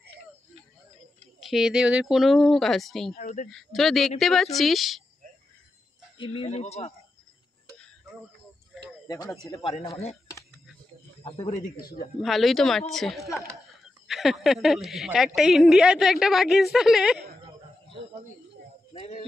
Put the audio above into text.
খেয়ে দিয়ে ওদের কোনো কাজ নেই। তোরা দেখতে পাচ্ছিস? ইমিউনিটি। দেখো না, ছেলে পারে না, মানে আস্তে করে এদিকে সোজা। ভালোই তো মারছে, একটা ইন্ডিয়ায় তো একটা পাকিস্তানে।